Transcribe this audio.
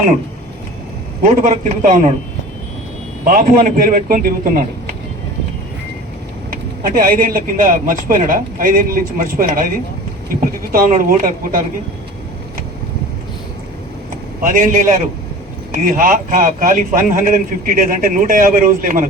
ఉన్నాడు, ఓటు కొరకు తిరుగుతా ఉన్నాడు. బాపు అని పేరు పెట్టుకొని తిరుగుతున్నాడు. అంటే 5 ఏళ్ల కింద మర్చిపోయినాడా? 5 ఏళ్ళ నుంచి మర్చిపోయినాడా? ఇది ఇప్పుడు తిరుగుతా ఉన్నాడు ఓటు అనుకోవటానికి. 10 ఏళ్ళు వెళ్ళారు. ఇది ఖాళీ 150 డేస్, అంటే 150 రోజులే మనకు.